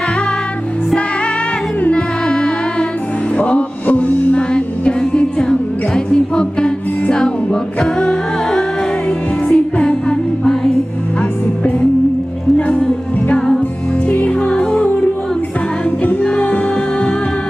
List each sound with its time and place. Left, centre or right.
1.9 s music: left
14.0 s music: left
16.2 s music: left